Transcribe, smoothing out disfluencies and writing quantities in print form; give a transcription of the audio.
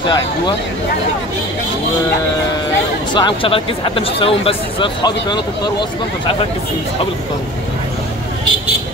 عدوها. وبصراحة ما كنتش عارف أركز، حتى مش بسببهم بس، بسبب صحابي كمان اتوتروا أصلا، فمش عارف أركز من صحابي اللي اتوتروا.